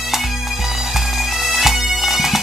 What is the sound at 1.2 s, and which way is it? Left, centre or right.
Bagpipes, centre.